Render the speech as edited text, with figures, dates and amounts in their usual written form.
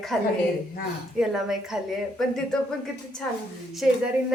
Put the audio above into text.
खाली आहे. यल्लामाई खाली आहे, पण तिथं पण किती छान शेजारी.